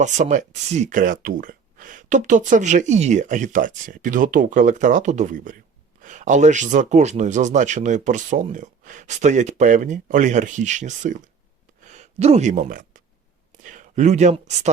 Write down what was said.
Саме ці креатури. Тобто це вже і є агітація, підготовка електорату до виборів. Але ж за кожною зазначеною персоною стоять певні олігархічні сили. Другий момент. Людям